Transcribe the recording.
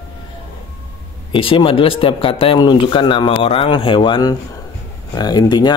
Isim adalah setiap kata yang menunjukkan nama orang, hewan. Nah, intinya